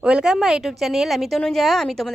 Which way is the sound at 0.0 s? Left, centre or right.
Centre.